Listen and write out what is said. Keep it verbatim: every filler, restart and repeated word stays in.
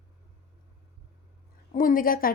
ముందుగా కట్.